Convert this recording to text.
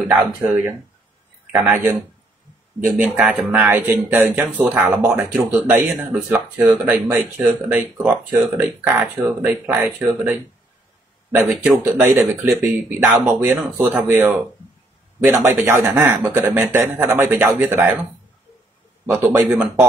ដើមឈើអញ្ចឹង កាលណាយើងមានការចំណាយចេញទៅអញ្ចឹង សួរថារបស់ដែលជ្រុះទៅដីណា ដូចស្លឹកឈើក្តី មែកឈើក្តី គ្រាប់ឈើក្តី ផ្កាឈើក្តី ផ្លែឈើក្តី ដែលវាជ្រុះទៅដី ដែលវាឃ្លាតពីដើមមកវាហ្នឹង សួរថាវាដើម្បីប្រយោជន៍ណាណា? បើគិតឲ្យមែនតើ ថាដើម្បីប្រយោជន៍វាដដែល បើទោះបីវាមិនប៉